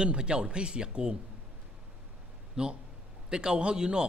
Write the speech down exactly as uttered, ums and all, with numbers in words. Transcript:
ນພະເຈົ້າໃຜຊິຢາກໂກງເນາະ ແຕ່ເກົ່າເຮົາຢູ່ນອກ.